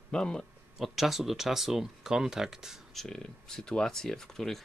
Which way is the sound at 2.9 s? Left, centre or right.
Centre.